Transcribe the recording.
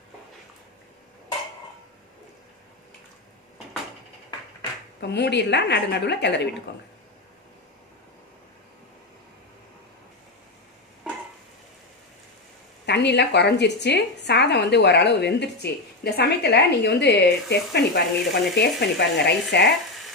இப்போ மூடிடலாம். நடு நடுவில் கிளறி விட்டுக்கோங்க. தண்ணிலாம் குறைஞ்சிருச்சு. சாதம் வந்து ஓரளவு வெந்துருச்சு. இந்த சமயத்தில் நீங்கள் வந்து டெஸ்ட் பண்ணி பாருங்கள். இதை கொஞ்சம் டேஸ்ட் பண்ணி பாருங்கள் ரைஸை.